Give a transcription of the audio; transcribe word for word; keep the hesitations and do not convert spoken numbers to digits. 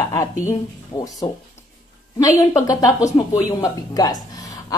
Ating puso. Ngayon, pagkatapos mo po yung mabigkas,